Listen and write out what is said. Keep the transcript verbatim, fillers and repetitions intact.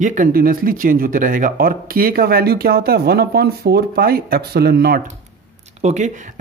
ये continuously change होते रहेगा। और के का वैल्यू क्या होता है, one upon four pi epsilon naught, okay.